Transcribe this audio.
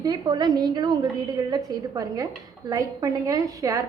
இதே போல் நீங்களும் உங்கள் வீடுகளில் செய்து பாருங்கள். லைக் பண்ணுங்கள், ஷேர்.